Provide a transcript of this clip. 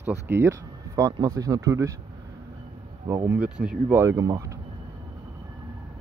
Das geht, fragt man sich natürlich. Warum wird's nicht überall gemacht?